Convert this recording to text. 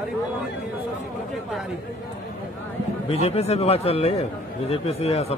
पूरी 300 सीटों की तैयारी। बीजेपी से भी बात चल रही है, बीजेपी से या।